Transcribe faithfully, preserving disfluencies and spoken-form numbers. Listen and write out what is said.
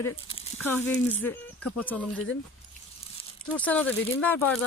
Kahvemizi kapatalım dedim. Dur sana da vereyim. Ver bardağı.